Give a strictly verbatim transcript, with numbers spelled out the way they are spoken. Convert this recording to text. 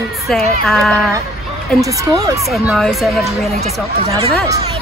That are into sports and those that have really just opted out of it.